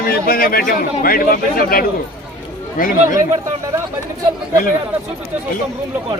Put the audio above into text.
ఇబ్బంది పెట్టాము, బయట పంపించినప్పుడు అడుగు. భయపడతా ఉండారా? 10 నిమిషాలు ముందే పోయి అంతా చూపించేసి వస్తాం రూమ్ లో కూడా.